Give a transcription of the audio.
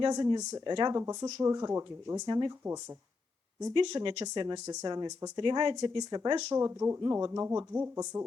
Пов'язані з рядом посушливих років і весняних посух. Збільшення чисельності сарани спостерігається після першого, ну, одного-двох.